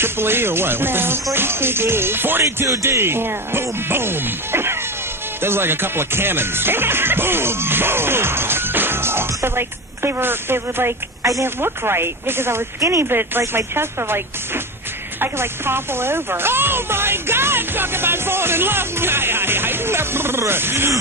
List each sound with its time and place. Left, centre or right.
0.0 s speech: right
2.4 s speech: right
5.4 s music: right
11.4 s speech: right